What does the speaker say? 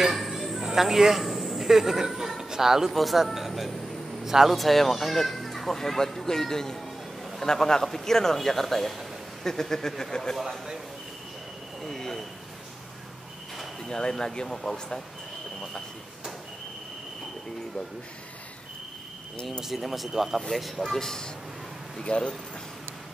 Canggih ya. Salut Pak Ustadz. Salut saya, makanya lihat kok hebat juga idenya. Kenapa nggak kepikiran orang Jakarta ya? Iya. Dinyalain lagi sama Pak Ustadz. Terima kasih. Jadi bagus. Ini masjidnya masjid wakaf guys, bagus di Garut.